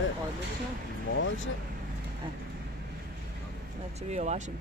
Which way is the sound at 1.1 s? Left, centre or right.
Left.